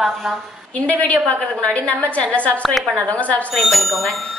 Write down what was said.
பார்க்கலாம். இந்த வீடியோ பார்க்கறதுக்கு முன்னாடி நம்ம சேனலை சப்ஸ்கிரைப் பண்ணாதவங்க சப்ஸ்கிரைப் பண்ணிக்கோங்க.